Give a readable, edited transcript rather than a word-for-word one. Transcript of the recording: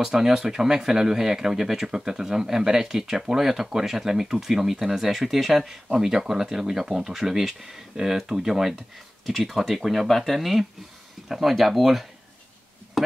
Tapasztalni azt, hogy ha megfelelő helyekre ugye becsöpögtet az ember egy-két csepp olajat, akkor esetleg még tud finomítani az elsütésen, ami gyakorlatilag ugye a pontos lövést tudja majd kicsit hatékonyabbá tenni. Tehát nagyjából.